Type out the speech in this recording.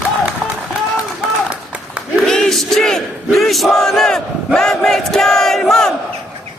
İşçi düşmanı Mehmet Kerman.